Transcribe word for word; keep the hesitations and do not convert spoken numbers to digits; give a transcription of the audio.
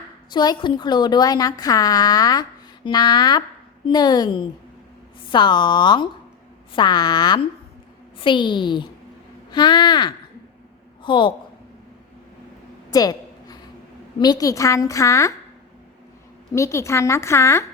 ช่วยคุณครูด้วยนะคะ นับหนึ่ง สอง สาม สี่ ห้า หก เจ็ด มีกี่คันคะ มีกี่คันนะคะ